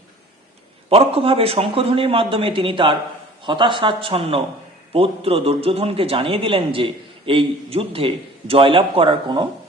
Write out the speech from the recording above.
পরোক্ষভাবে শঙ্খধ্বনির মাধ্যমে তিনি তার হতাশাচ্ছন্ন পৌত্র দুর্যোধনকে জানিয়ে দিলেন যে এই যুদ্ধে জয়লাভ করার কোনো